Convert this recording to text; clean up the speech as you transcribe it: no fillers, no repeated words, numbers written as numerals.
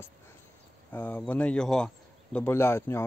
Вони його додають в нього.